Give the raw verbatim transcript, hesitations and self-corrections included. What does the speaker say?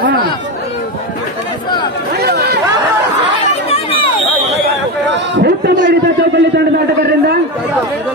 ಉತ್ತಮ ಹಿಡಿತ ಚೌಕಳ್ಳಿ ತಂಡದ ಆಟಗಾರರಿಂದ.